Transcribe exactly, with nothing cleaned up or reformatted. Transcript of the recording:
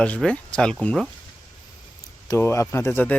আসবে চাল কুমড়ো। তো আপনাদের যাদের।